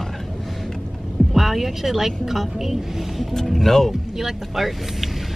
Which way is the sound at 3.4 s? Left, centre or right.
Centre.